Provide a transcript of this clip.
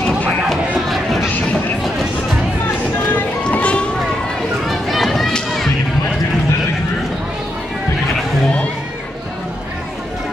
Speaking of which, Deadly Crew picking up 4.